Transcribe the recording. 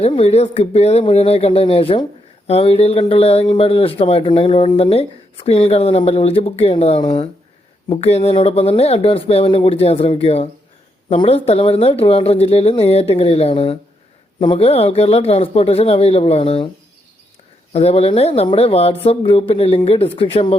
Video skip ചെയ്യാതെ മുഴുവനായി കണ്ടതിന് ശേഷം ആ വീഡിയോയിൽ കണ്ടുള്ള ഏതെങ്കിലും ബേഡുകൾ ഇഷ്ടമായിട്ടുണ്ടെങ്കിൽ ഉടൻ തന്നെ സ്ക്രീനിൽ കാണുന്ന നമ്പറിൽ വിളിച്ച് ബുക്ക് ചെയ്യേണ്ടതാണ്. ബുക്ക് ചെയ്യുന്നതിനോടൊപ്പം തന്നെ അഡ്വാൻസ് പേയ്മെൻറ്റും കൂടി ചെയ്യാൻ ശ്രമിക്കുക. നമ്മുടെ സ്ഥലം വരുന്നത് ട്രിവാൻഡ്രം ജില്ലയിൽ നെയ്യാറ്റിൻകരയിലാണ്. നമുക്ക് ആൾ കേരള ട്രാൻസ്പോർട്ടേഷൻ അവൈലബിൾ ആണ്. അതേപോലെ തന്നെ നമ്മുടെ വാട്സപ്പ് ഗ്രൂപ്പിന്റെ ലിങ്ക് ഡിസ്ക്രിപ്ഷൻ.